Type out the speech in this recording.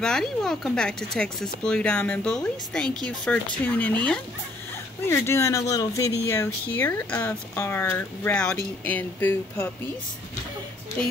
Everybody, welcome back to Texas Blue Diamond Bullies. Thank you for tuning in. We are doing a little video here of our Rowdy and Boo puppies.